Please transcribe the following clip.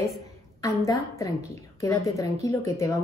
Es anda tranquilo, quédate tranquilo que te vamos.